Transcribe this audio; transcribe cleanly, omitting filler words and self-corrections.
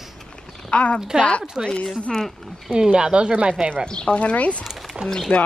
Can I have a Twix? Mm-hmm. Yeah, those are my favorite. Oh, Henry's? Yeah.